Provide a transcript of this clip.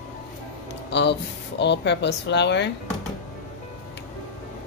of all-purpose flour.